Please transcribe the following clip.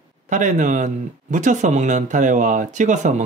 타레는 무쳐서 먹는 타레와 찍어서